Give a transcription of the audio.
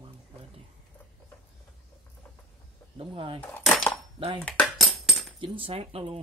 Đúng rồi, đây chính xác nó luôn.